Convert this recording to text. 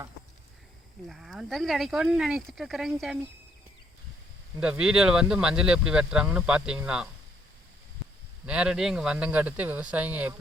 லாபம் தான் கிடைக்கும்னு நினச்சிட்டு இருக்கிறேங்க சாமி. இந்த வீடியோவில் வந்து மஞ்சள் எப்படி வெட்டுறாங்கன்னு பார்த்தீங்கன்னா, நேரடியாக இங்கே வந்தங்க அடுத்து விவசாயிங்க எப்படி.